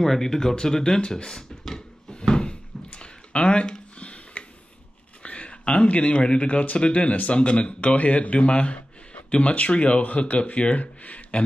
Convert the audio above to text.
Ready to go to the dentist. All right. I'm getting ready to go to the dentist. I'm going to go ahead and do my trio hook up here, and